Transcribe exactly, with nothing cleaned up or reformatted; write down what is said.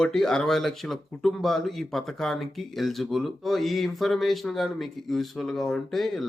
కోటి అరవై లక్షల కుటుంబాలు ఈ పథకానికి ఎలిజిబుల్. సో ఈ ఇన్ఫర్మేషన్ కానీ మీకు యూస్ఫుల్ గా ఉంటే.